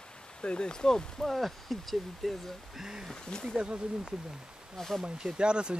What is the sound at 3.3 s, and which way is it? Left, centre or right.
Speech, left.